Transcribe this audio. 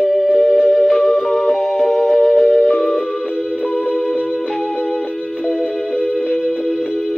(no speech)